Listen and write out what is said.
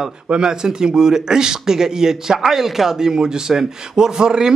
Waa mahadsantihiin buu yidhi, cishqiga iyo jacaylkaad ii muujiseen. War fariimo.